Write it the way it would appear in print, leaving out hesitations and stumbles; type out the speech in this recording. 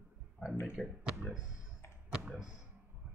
I make it yes, yes.